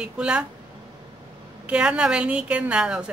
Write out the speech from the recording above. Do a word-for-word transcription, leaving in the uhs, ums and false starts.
Película que Annabelle ni que nada, o sea.